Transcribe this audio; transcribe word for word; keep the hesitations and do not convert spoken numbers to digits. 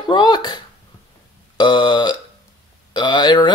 Rock? Uh, I don't know.